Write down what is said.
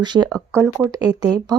दिवशी अक्कलकोट येथे.